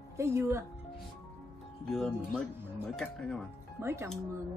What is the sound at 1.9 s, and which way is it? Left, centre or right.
Speech, centre.